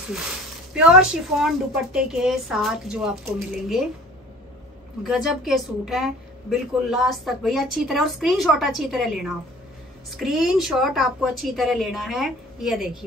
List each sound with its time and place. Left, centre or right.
0.7 s a woman's voice: centre
5.0 s a woman's voice: centre